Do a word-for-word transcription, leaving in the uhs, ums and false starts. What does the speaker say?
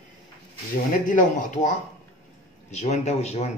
الجوانات دي لو مقطوعة، الجوان ده والجوان.